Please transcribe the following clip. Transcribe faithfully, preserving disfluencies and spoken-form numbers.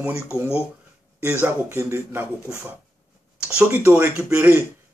Omoni Congo eza kokende na kokufa. Soki torécupérer.